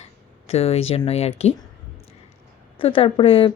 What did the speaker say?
তো এই জন্যই আর কি। তো তারপরে।